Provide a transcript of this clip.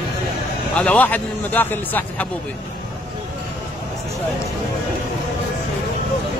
هذا واحد من المداخل لساحة الحبوبي.